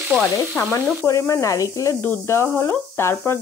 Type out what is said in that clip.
পরে সামান্য পরিমাণ নারিকেলের দুধ দেওয়া হলো। তারপর